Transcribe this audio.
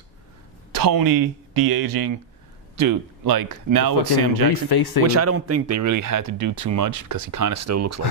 Tony de-aging, dude, like now with Sam Jackson, which I don't think they really had to do too much because he kind of still looks like